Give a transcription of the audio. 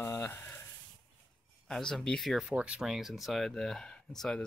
I have some beefier fork springs inside the